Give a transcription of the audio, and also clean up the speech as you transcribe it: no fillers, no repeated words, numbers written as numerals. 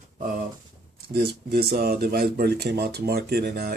This device barely came out to market, and